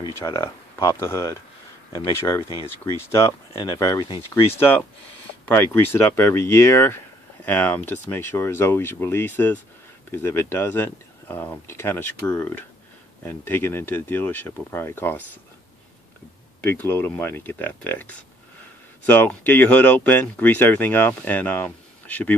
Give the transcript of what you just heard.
You try to pop the hood and make sure everything is greased up. And if everything's greased up, probably grease it up every year, just to make sure it always releases, because if it doesn't, you're kind of screwed. And taking it into the dealership will probably cost a big load of money to get that fixed. So get your hood open, grease everything up, and should be